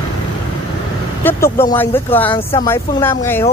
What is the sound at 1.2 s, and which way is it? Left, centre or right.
A man's voice, centre.